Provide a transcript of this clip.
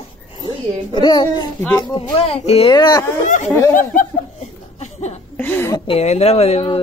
ఏమైందిరా?